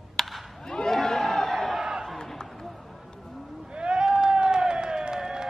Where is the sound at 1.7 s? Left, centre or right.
Centre.